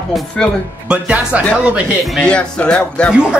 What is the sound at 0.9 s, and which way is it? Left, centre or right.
Speech, centre.